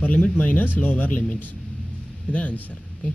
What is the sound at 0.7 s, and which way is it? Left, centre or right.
Speech, left.